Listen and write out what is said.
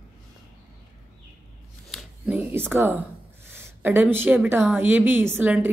नहीं, इसका एडेमशिया बेटा, हाँ ये भी सिलेंड्रिकल।